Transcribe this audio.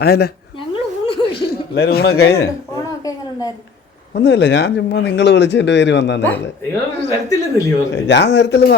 അതല്ല, ഞങ്ങൾ ഊണ് കഴിഞ്ഞു. എല്ലാവരും ഊണൊക്കെ കഴിഞ്ഞേ? ഓണമൊക്കെ എങ്ങനെ ഉണ്ടായിരുന്നു? ഒന്നുമില്ല, ഞാൻ ചുമ്മാ നിങ്ങൾ വിളിച്ചതിന്റെ പേര് വന്നാ. നിങ്ങൾ വരത്തില്ലെന്നല്ലേ പറഞ്ഞു? ഞാൻ വരത്തില്ലെന്ന്.